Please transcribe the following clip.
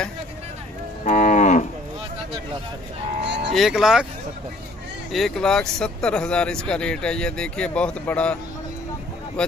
1,70,000 इसका रेट है। ये देखिए बहुत बड़ा।